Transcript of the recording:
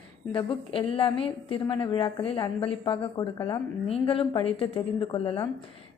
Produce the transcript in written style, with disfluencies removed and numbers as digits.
இந்த புக் எல்லாமே திருமண விழாக்களில் அன்பளிப்பாக கொடுக்கலாம். நீங்களும் படித்து தெரிந்து கொள்ளலாம்.